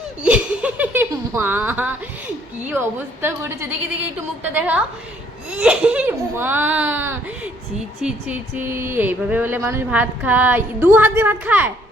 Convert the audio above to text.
মা কি অবস্থা করেছে, দেখি দেখি একটু মুখটা দেখাও। মা ছি ছি ছি ছি, এইভাবে বলে মানুষ ভাত খায়? দু হাত দিয়ে ভাত খায়।